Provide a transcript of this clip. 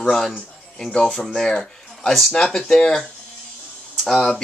Run and go from there. I snap it there.